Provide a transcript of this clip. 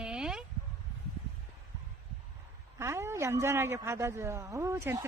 아유, 얌전하게 받아줘요. 어우, 젠틀.